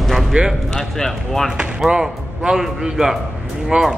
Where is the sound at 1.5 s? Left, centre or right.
Right.